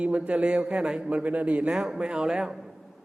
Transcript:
มันจะเลวแค่ไหน มันเป็นอดีตแล้วไม่เอาแล้ว